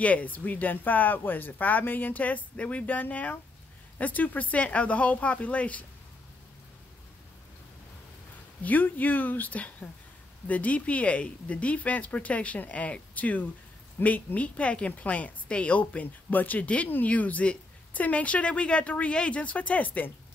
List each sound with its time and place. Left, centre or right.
0.0 s speech: left
8.6 s speech: left